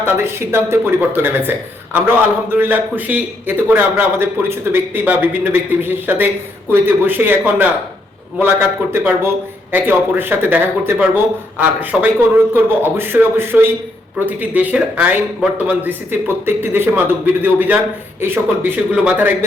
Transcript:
তাদের সিদ্ধান্তে পরিবর্তন এনেছে। আমরাও আলহামদুলিল্লাহ খুশি। এতে করে আমরা আমাদের পরিচিত ব্যক্তি বা বিভিন্ন ব্যক্তি বিশেষের সাথে কুয়েতে বসেই এখন মোলাকাত করতে পারবো, একে অপরের সাথে দেখা করতে পারবো। আর সবাইকে অনুরোধ করব, অবশ্যই অবশ্যই প্রতিটি দেশের আইন, বর্তমান জিসিসির প্রত্যেকটি দেশে মাদক বিরোধী অভিযান, এই সকল বিষয়গুলো মাথায় রাখবেন।